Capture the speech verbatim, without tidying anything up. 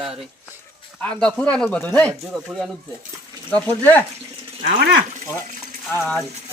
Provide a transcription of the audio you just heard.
આ ગફુરાનું બધું નહીં? બધું ગફુરિયાનું જ છે. ગફુર છે. આવો ને. આ.